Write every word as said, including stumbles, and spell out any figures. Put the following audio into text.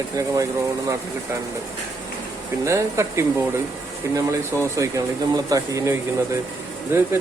Microwave നാട്ടിൽ കിട്ടാനുണ്ട്. പിന്നെ കട്ടിംഗ് ബോർഡ്, പിന്നെ നമ്മൾ ഈ സോസ് ഒഴിക്കാനുള്ളത്, ഇത് നമ്മൾ തഹീന ഒഴിക്കുന്നത്, ഇതൊക്കെ.